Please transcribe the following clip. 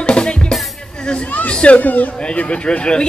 Thank you, Magnus. This is so cool. Thank you, Patricia.